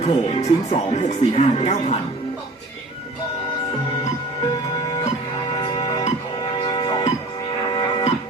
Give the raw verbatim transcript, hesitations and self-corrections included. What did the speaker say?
โทร ศูนย์ สอง หก สี่ ห้า เก้าพัน